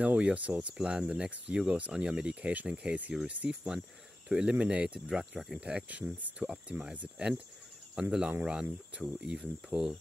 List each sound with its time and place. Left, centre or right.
0.0 s speech: centre